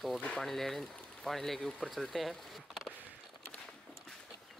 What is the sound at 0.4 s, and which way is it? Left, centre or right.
Speech, centre.